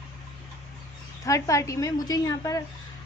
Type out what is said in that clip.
Third party में मुझे यहाँ पर।